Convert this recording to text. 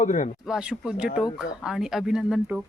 वासुपूज्य टोक आणि अभिनंदन टोक.